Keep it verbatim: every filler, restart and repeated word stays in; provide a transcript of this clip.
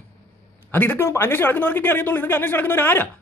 അത് ഇതൊക്കെ അന്വേഷണം നടക്കുന്നവർക്കൊക്കെ അറിയത്തുള്ളൂ. ഇതൊക്കെ അന്വേഷണം നടക്കുന്നവർ ആരാ?